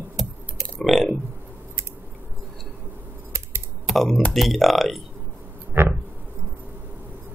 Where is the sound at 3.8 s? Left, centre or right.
Centre.